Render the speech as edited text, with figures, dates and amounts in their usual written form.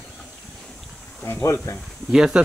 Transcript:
Con Holstein. Y estas